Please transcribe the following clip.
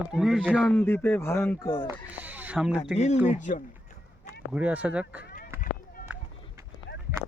নির্জন দ্বীপে ভয়ঙ্কর। সামনের থেকে একটু ঘুরে আসা যাক।